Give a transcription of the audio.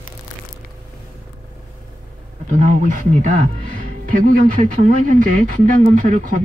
또 나오고 있습니다. 대구경찰청은 현재 진단검사를 거부.